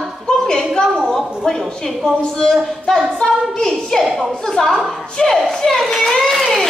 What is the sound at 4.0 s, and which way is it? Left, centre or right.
Speech, centre.